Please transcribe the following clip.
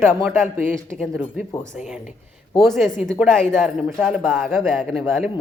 టమోటాలు పేస్ట్ కింద రుబ్బి పోసేయండి. పోసేసి ఇది కూడా 5-6 నిమిషాలు బాగా వేగనివ్వాలి.